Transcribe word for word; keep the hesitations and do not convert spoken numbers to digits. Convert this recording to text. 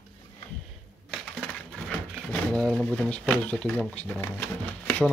Сейчас мы, наверное, будем использовать эту емкость драную. Что?